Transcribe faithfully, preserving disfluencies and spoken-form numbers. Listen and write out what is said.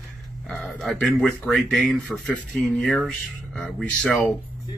Uh, I've been with Great Dane for fifteen years. Uh, we sell